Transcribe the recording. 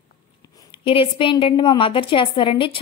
ఈ రెసిపీ ఏంటంటే మా మదర్ చేస్తారండి.